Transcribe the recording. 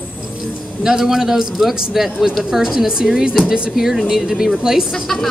Another one of those books that was the first in a series that disappeared and needed to be replaced.